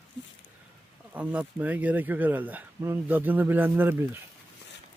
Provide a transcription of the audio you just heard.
Anlatmaya gerek yok herhalde. Bunun tadını bilenler bilir.